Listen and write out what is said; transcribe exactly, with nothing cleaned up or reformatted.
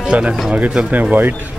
चलें आगे चलते हैं। वाइट।